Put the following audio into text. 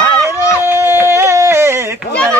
हाय रे।